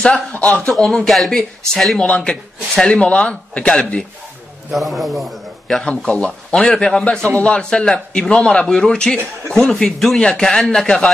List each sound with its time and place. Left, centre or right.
0.0 s a man's voice: left
0.7 s speech: centre
2.0 s a man's voice: centre
4.7 s a man's voice: centre
5.9 s a man's voice: centre